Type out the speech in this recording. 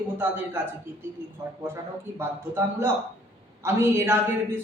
দেবতাদের কাছে কি ঘট বসানো কি বাধ্যতামূলক? আমি এর আগের বেশ।